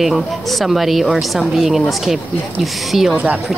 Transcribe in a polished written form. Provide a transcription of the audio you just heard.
Somebody or some being in this cave, you feel that.